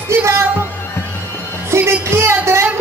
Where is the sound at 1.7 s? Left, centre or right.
Right.